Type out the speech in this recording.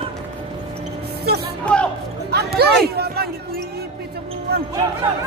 Sus! Agay! Walang ipit sa buwang.